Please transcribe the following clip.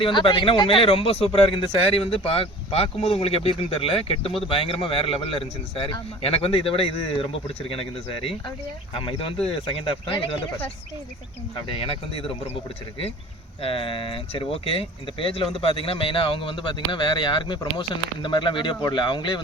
இது வந்து பாத்தீங்கன்னா உண்மையிலேயே ரொம்ப சூப்பரா இருக்கு. இந்த saree வந்து பார்க்கும்போது உங்களுக்கு எப்படி இருக்குன்னு தெரியல, கெட்டும் போது பயங்கரமா வேற லெவல்ல இருந்துச்சு இந்த saree. எனக்கு வந்து இதை விட இது ரொம்ப பிடிச்சிருக்கு எனக்கு இந்த saree. அப்படியா? ஆமா, இது வந்து செகண்ட் ஹாஃப் தான், இது வந்து ஃபர்ஸ்ட். ஃபர்ஸ்ட், இது செகண்ட். அப்படியே எனக்கு வந்து இது ரொம்ப ரொம்ப பிடிச்சிருக்கு. சரி, ஓகே. இந்த பேஜ்ல வந்து பாத்தீங்கன்னா மெயினா அவங்க வந்து பாத்தீங்கன்னா வேற யாருக்குமே ப்ரொமோஷன் இந்த மாதிரிலாம் வீடியோ போடல. அவங்களே.